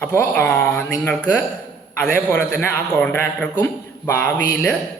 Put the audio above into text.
അപ്പോൾ നിങ്ങൾക്ക് അതേപോലെ തന്നെ ആ കോൺട്രാക്ടർക്കും ഭാവിയിൽ